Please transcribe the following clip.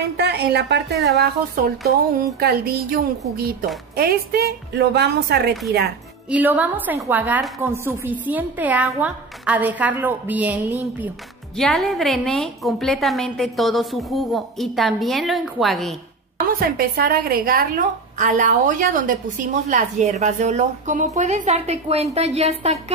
En la parte de abajo soltó un caldillo, un juguito. Este lo vamos a retirar y lo vamos a enjuagar con suficiente agua a dejarlo bien limpio. Ya le drené completamente todo su jugo y también lo enjuagué. Vamos a empezar a agregarlo a la olla donde pusimos las hierbas de olor. Como puedes darte cuenta, ya está